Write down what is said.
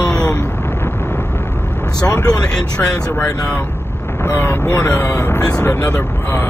So I'm doing it in transit right now. I'm going to visit another